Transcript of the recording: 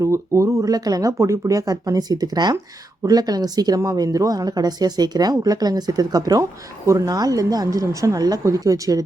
ஒரு உருளைக்கிழங்கை பொடி பொடியாக கட் பண்ணி சேர்த்துக்கிறேன். உருளைக்கிழங்கு சீக்கிரமாக வெந்துடும், அதனால் கடைசியாக சேர்க்குறேன். உருளைக்கிழங்கு சேர்த்ததுக்கப்புறம் ஒரு 4லேருந்து 5 நிமிஷம் நல்லா கொதிக்க வச்சு.